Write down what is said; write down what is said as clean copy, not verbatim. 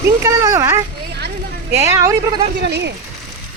Pink colour ಹೋಗವ. ಏ, ಅವರಿಬ್ರು ಬರ್ತಾರಲ್ಲಿ.